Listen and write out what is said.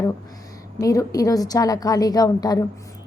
మీరు ఈరోజు చాలా ఖాళీగా ఉంటారు.